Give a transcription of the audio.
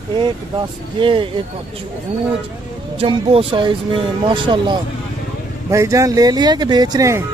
1.10। ये एक huge jumbo size में माशाल्लाह। भाईजान ले लिया कि बेच रहे हैं?